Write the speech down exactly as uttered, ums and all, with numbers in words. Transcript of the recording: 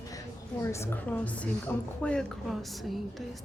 Horse Crossing, on Quail Crossing. To jest.